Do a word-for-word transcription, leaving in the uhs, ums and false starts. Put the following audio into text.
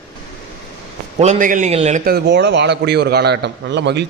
குழந்தைகள் நீங்கள் நினைத்தது போல வாழக்கூடிய ஒரு காலகட்டம். நல்ல மகிழ்ச்சி.